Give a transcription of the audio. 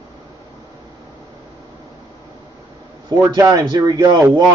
Four times. Here we go.